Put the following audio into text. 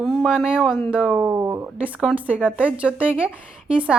ತುಂಬಾ ಒಂದು ಡಿಸ್ಕೌಂಟ್ ಸಿಗತ್ತೆ. ಜೊತೆಗೆ ಈ.